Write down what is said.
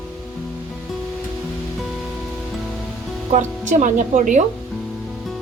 കുറച്ച് മഞ്ഞൾപ്പൊടിയും.